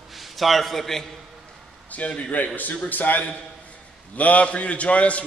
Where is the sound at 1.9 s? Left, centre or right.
Left.